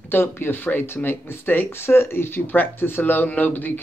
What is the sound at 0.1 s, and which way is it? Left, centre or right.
Speech, left.